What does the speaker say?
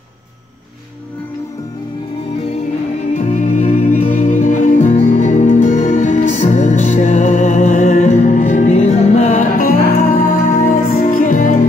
Sunshine in my eyes can't.